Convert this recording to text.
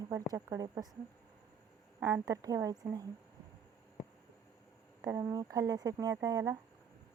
वरच्या कडेपासून अंतर ठेवायचं नाही. तर मी खाल्ल्या साईडने आता याला.